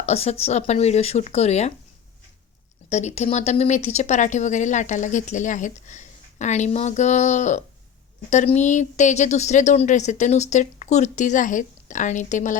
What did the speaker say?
असंच आपण video shoot करूया. तर इथे मग आता मी मेथीचे पराठे वगैरे लाटायला घेतलेले आहेत. आणि मग तर मी ते जे दुसरे दोन ड्रेस आहेत ते नुसते कुर्तीज आहेत आणि ते मला.